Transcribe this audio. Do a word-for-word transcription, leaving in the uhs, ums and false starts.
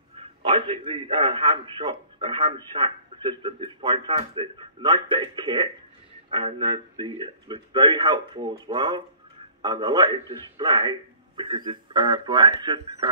I think the uh, Hamshack, uh, Hamshack system is fantastic. A nice bit of kit, and uh, the it's very helpful as well. And I like the display because it's uh, for extra.